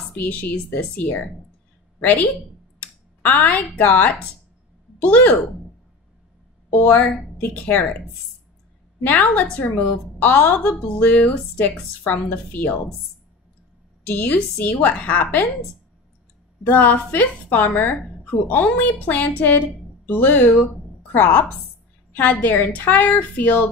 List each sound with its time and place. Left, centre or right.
0.1 s a woman's voice: left
6.7 s a woman's voice: left
9.0 s a woman's voice: left
14.2 s a woman's voice: left
16.6 s a woman's voice: left